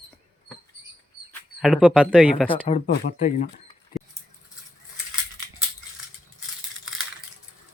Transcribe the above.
அடுப்பை பற்ற வை ஃபஸ்ட். அடுப்பை பற்ற வைக்கணும்.